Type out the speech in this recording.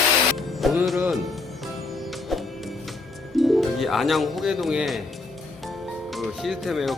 오늘은 여기 안양 호계동에 그 시스템 에어.